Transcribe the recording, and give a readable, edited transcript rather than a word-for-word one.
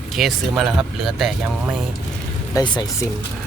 เคสซื้อมาแล้วครับ เหลือแต่ยังไม่ได้ใส่ซิม